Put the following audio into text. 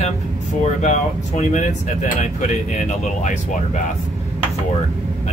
Temp for about 20 minutes, and then I put it in a little ice water bath for an